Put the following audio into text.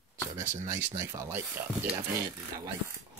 So that's a nice knife I like that I've had that I like.